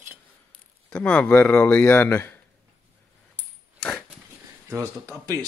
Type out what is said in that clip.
Tämän verran oli jäänyt tuosta tapista.